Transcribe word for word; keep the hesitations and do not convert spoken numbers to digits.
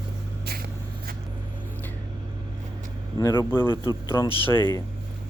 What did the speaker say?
Не робили тут траншеї.